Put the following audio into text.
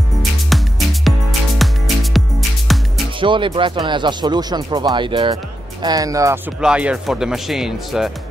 Surely Breton as a solution provider and a supplier for the machines.